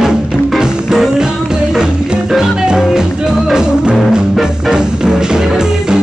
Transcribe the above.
What a long way since you get to my baby's door. If it is.